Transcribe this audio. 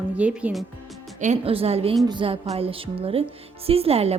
Yepyeni, en özel ve en güzel paylaşımları sizlerle.